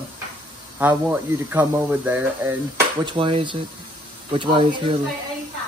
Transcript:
I want you to come over there and which way is it? Which way is Interstate 85.